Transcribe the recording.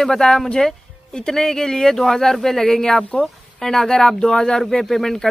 बताया मुझे इतने के लिए 2000 रुपये लगेंगे आपको। एंड अगर आप 2000 रुपये पेमेंट कर